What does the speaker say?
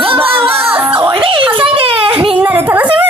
こんばんは。おいではしゃいでみんなで楽しむ。